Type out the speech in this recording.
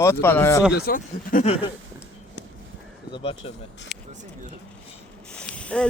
Odpala ja. Zobaczymy.